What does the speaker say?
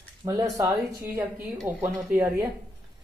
मतलब सारी चीज आपकी ओपन होती जा रही है।